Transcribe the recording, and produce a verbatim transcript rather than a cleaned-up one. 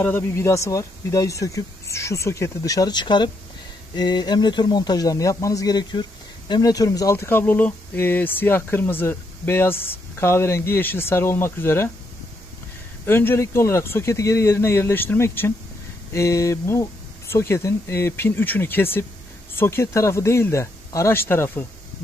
Arada bir vidası var. Vidayı söküp şu soketi dışarı çıkarıp e, emülatör montajlarını yapmanız gerekiyor. Emülatörümüz altı kablolu, e, siyah, kırmızı, beyaz, kahverengi, yeşil, sarı olmak üzere. Öncelikli olarak soketi geri yerine yerleştirmek için e, bu soketin e, pin üçünü kesip soket tarafı değil de araç tarafı.